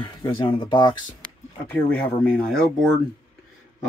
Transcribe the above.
Goes down to the box. Up here we have our main I/O board.